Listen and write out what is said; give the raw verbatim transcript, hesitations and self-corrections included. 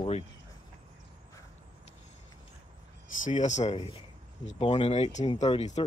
C S A. He was born in eighteen thirty-three.